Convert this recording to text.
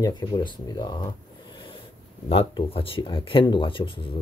생략해버렸습니다. Not도 같이, 아니 can도 같이 없어서.